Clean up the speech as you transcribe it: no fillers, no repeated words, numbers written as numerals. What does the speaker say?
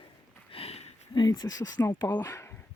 Дивіться, сосна впала.